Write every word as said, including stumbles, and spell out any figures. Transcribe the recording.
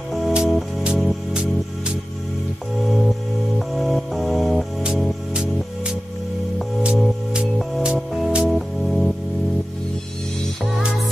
(no speech)